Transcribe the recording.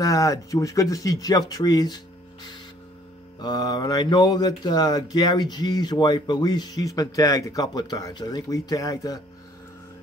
It was good to see Jeff Trees. And I know that Gary G's wife, Elise, she's been tagged a couple of times. I think we tagged her.